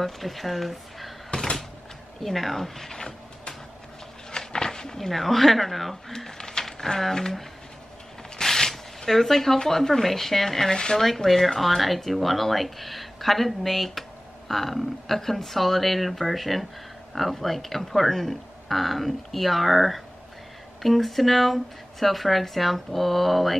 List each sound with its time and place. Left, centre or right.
0.0 s speech: centre
1.3 s door: left
2.2 s speech: centre
4.3 s a sound: left
5.0 s speech: centre
6.1 s speech: centre
8.4 s shuffling cards: centre
9.7 s speech: centre
10.7 s speech: left
11.0 s speech: centre